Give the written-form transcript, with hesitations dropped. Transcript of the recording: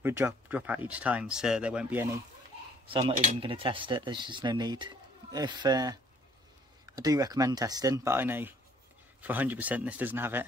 Would drop out each time, so there won't be any. So I'm not even going to test it, there's just no need. If I do recommend testing, but I know for 100% this doesn't have it.